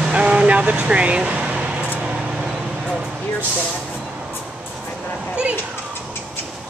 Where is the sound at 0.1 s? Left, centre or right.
Right.